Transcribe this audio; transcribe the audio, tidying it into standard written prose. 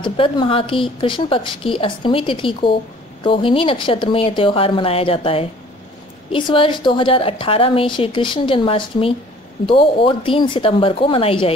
भाद्रपद माह की कृष्ण पक्ष की अष्टमी तिथि को रोहिणी नक्षत्र में यह त्यौहार मनाया जाता है। इस वर्ष 2018 में श्री कृष्ण जन्माष्टमी 2 और 3 सितंबर को मनाई जाएगी।